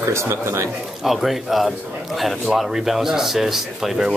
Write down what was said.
Chris Smith tonight? Oh, great. Had a lot of rebounds, assists, played very well.